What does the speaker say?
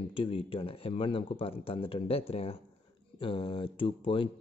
M2 V2 ആണ്. M1 നമുക്ക് തന്നിട്ടുണ്ട്, എത്രയാണ്? 2.